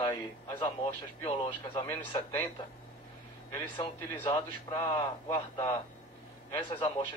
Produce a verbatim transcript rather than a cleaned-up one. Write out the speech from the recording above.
Aí as amostras biológicas a menos setenta, eles são utilizados para guardar essas amostras.